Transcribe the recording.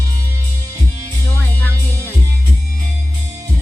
โชว์ให้ฟังเพลงหนึ่ง